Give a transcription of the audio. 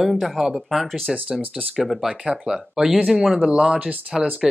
Known to harbor planetary systems discovered by Kepler. By using one of the largest telescopes